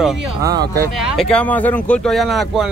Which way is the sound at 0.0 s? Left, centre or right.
Centre.